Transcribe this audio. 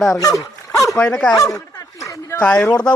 ഇറങ്ങി. ഇപ്പൊ അതിനെ കയറ് കൊടുത്താ.